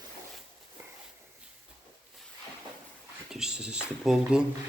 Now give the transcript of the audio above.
Giriş hissəsi istipoldur.